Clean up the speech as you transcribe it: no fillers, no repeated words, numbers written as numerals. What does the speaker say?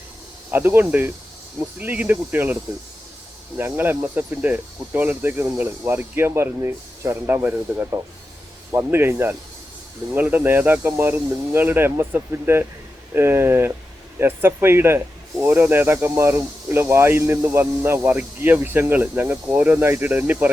അതുകൊണ്ട് മുസ്ലിം ലീഗിന്റെ കുട്ടികളടുത്ത്, ഞങ്ങൾ MSFന്റെ കുട്ടികളുടെ അടുത്തേക്ക് നിങ്ങൾ വർഗീയം പറഞ്ഞ് ചുരണ്ടാൻ വരരുത് കേട്ടോ. വന്നു കഴിഞ്ഞാൽ നിങ്ങളുടെ നേതാക്കന്മാരും നിങ്ങളുടെ MSFന്റെ SFIയുടെ ഓരോ നേതാക്കന്മാരും ഉള്ള വായിൽ നിന്ന് വന്ന വർഗീയ വിഷയങ്ങൾ ഞങ്ങൾക്ക് ഓരോന്നായിട്ട് എണ്ണി.